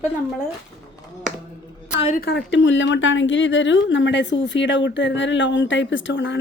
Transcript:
ഇപ്പം നമ്മൾ ആ ഒരു കറക്റ്റ് മുല്ലമൊട്ടാണെങ്കിൽ ഇതൊരു നമ്മുടെ സൂഫിയുടെ കൂട്ട് വരുന്ന ഒരു ലോങ് ടൈപ്പ് സ്റ്റോണാണ്.